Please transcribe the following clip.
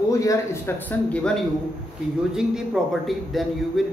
Suppose here instruction given you using the property, then you will